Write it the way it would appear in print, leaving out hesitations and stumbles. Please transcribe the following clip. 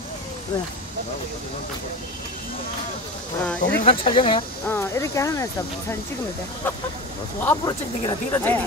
왜? 동영상 촬영해? 이렇게 하면서 사진 찍으면 돼. 뭐 앞으로 찍는 게 아니라 뒤로 찍는.